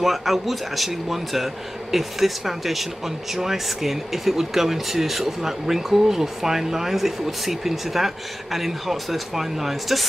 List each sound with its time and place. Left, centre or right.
0.0 s speech: centre